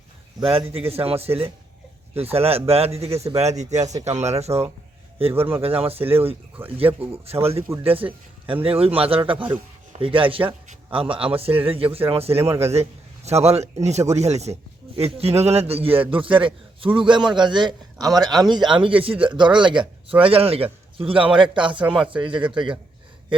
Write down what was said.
বেড়া দিতে গেছে আমার ছেলে, তো ছেলে বেড়া দিতে গেছে, বেড়া দিতে আসে কামলারা সহ। এরপর আমার কাছে আমার ছেলে ওই ইয়ে সাবাল দিয়ে কুটতে আছে, এমনি ওই মাজারটা ফারুক এইটা আইসা আমার ছেলেটা ইয়ে করছে, আমার ছেলে আমার কাছে সাবাল নিচা করি ফেলেছে। এই তিনজনের ইয়ে ধরছে। আরে শুরু গায়ে আমার কাছে আমি গেছি ধরার লাগা, সরাই জানার লাগা, শুরু আমার একটা আশ্রম আছে এই জায়গা থেকে।